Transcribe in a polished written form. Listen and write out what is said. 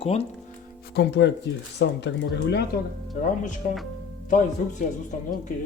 В комплекті сам терморегулятор, рамочка та інструкція з установки.